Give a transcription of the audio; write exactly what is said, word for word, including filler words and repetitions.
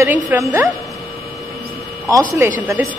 From the oscillation, that is.